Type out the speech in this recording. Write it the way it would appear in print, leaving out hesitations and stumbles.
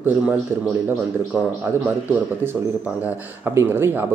பெருமாள் திருமொழியில் வந்திருக்கும். அது மருத்துவரை பற்றி சொல்லியிருப்பாங்க அப்படிங்கிறத ஞாபகம்.